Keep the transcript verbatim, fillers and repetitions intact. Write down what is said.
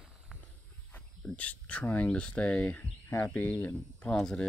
Just trying to stay happy and positive.